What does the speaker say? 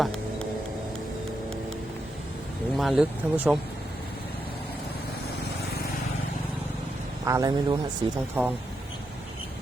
โอ้มาลึกท่านผู้ชม ปลาอะไรไม่รู้ฮะสีทองทอง